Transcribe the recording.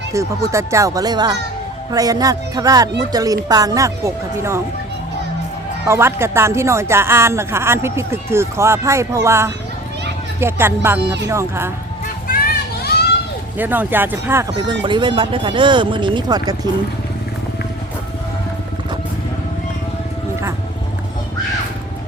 ถือพระพุทธเจ้าก็เลยว่าพระยานาคราชมุจลินปางนาคปกค่ะพี่น้อง ประวัติก็ตามที่น้องจะอ่านนะคะอ่านผิดผิดถึกถึกขออภัยเพราะว่า แจกันบังค่ะพี่น้องค่ะ เดี๋ยวน้องจาจะพาเขาไปเบิ่งบริเวณวัดด้วยค่ะเด้อมื้อนี้มีทอดกฐิน นี่ค่ะ